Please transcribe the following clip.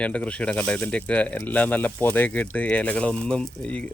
എന്റെ കൃഷിയിടം കണ്ട ഇതിന്റെയൊക്കെ എല്ലാം നല്ല പൊതയൊക്കെ ഇട്ട് ഇലകളൊന്നും ഈ